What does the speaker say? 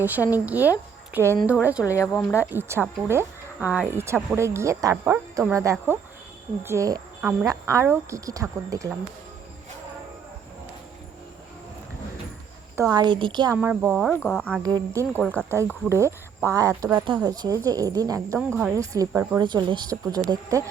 স্টেশনে গিয়ে ট্রেন ধরে চলে যাব আমরা ইছাপুরে। আর ইছাপুরে গিয়ে তারপর তোমরা দেখো যে আমরা আরও কী কী ঠাকুর দেখলাম। তো আর এদিকে আমার বর আগের দিন কলকাতায় ঘুরে পা এত ব্যথা হয়েছে যে এদিন একদম ঘরে স্লিপার পরে চলে এসেছে পুজো দেখতে।